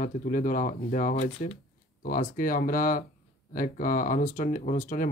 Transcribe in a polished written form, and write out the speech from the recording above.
হাতে তুলে দেওয়া হয়েছে। তো আজকে আমরা এক অনুষ্ঠানের।